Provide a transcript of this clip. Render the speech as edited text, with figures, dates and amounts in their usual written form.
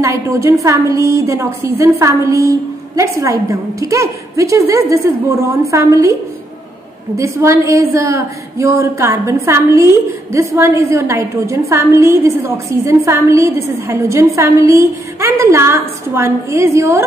Nitrogen family, then oxygen family. Let's write down, ठीक है? Which is this? This is boron family. This one is your carbon family. This one is your nitrogen family. This is oxygen family. This is halogen family. And the last one is your